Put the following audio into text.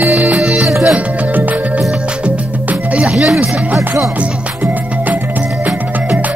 يحيى يوسف حكا.